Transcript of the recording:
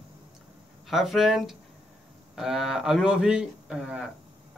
Hi friend, আমি অভি।